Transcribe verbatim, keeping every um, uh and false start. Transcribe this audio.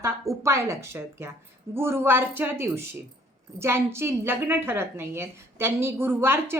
आता उपाय लक्षात घ्या. गुरुवारच्या दिवशी ज्यांची लग्न ठरत नाही आहेत त्यांनी गुरुवारच्या.